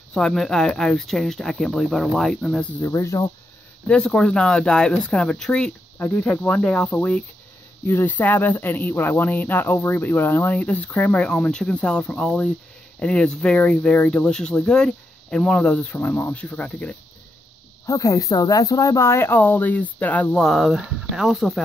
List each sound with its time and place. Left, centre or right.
0.1 s speech: centre
2.9 s speech: left
4.0 s speech: centre
5.9 s speech: left
6.4 s speech: centre
7.8 s speech: left
17.8 s speech: left
19.3 s speech: left
20.3 s speech: centre